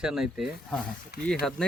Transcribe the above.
ಐತಿ. ಹಾಂ ಹಾಂ ಸರ್. ಈ 15.